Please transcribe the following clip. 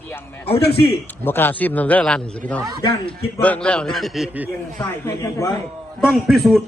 เอาจังซี่ บ่กล้าซิมนำเด้อร้านนี้สิพี่น้อง ย่านคิดว่า เบิ่งแล้วนี่ เอียงซ้ายเอียงขวาต้องพิสูจน์